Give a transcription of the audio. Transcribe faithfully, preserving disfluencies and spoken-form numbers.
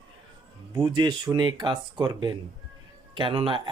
বুঝে শুনে কাজ করবেন, কেননা।